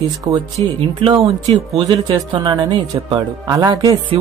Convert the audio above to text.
తీసుకువచ్చి ఇంట్లో ఉంచి పూజలు చేస్తున్నానని చెప్పాడు. అలాగే.